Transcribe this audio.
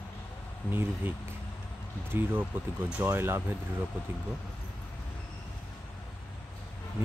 নির্ভীক, দৃঢ় প্রতিজ্ঞ, জয় লাভে দৃঢ় প্রতিজ্ঞ।